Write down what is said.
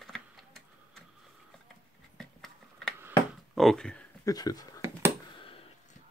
Okay, it fits.